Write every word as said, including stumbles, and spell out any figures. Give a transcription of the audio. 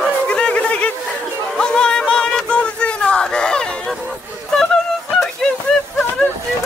Güle güle git. Allah'a emanet ol Hüseyin abi. Sana da son kesin sana.